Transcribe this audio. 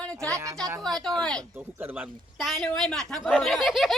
પણ જા કે જાતું હોય તો હોય. તો શું કરવાનું? તાને હોય માથા પર.